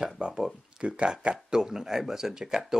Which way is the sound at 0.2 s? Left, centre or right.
Right.